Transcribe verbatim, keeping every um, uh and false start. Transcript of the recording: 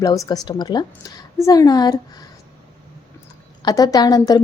Blouse कस्टमरला जाणार. आता त्यानंतर.